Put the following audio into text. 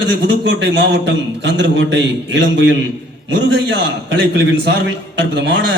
புதுக்கோட்டை மாவட்டம் கந்தர்வகோட்டை இளம்புயல் முருகையா கலைக்குழுவின் சார்பில் அற்புதமான